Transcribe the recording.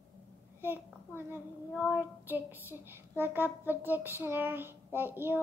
Pick one of your look up a dictionary that you